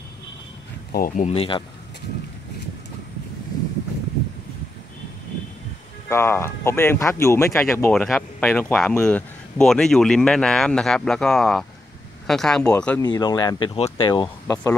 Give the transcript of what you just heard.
โอ้มุมนี้ครับ ก็ผมเองพักอยู่ไม่ไกลจากโบสถ์นะครับ ไปทางขวามือโบสถ์นี่อยู่ริมแม่น้ำนะครับ แล้วก็ ข้างๆโบสถ์ก็มีโรงแรมเป็นโฮสเทลบัฟฟาโล